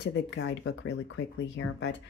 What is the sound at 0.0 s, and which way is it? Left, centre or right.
Speech, left.